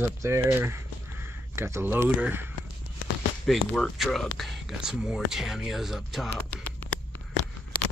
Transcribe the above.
Up there, got the loader, big work truck, got some more Tamiyas up top.